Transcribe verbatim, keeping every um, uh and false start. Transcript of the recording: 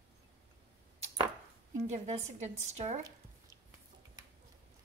And give this a good stir.